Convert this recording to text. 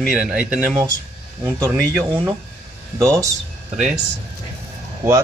Miren, ahí tenemos un tornillo, 1, 2, 3, 4.